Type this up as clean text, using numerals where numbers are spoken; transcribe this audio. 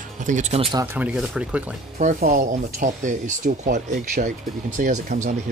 I think it's going to start coming together pretty quickly. Profile on the top there is still quite egg-shaped, but you can see as it comes under here,